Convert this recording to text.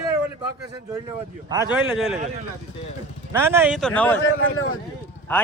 ઓલી બાકસ જોઈ લેવા દ્યો. હા, જોઈ લે, જોઈ લે, જોઈ લે. ના ના, એ તો નવ જ. ચેક કરી લેવા દ્યો. હા.